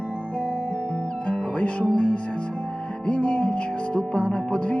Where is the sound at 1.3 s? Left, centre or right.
Left.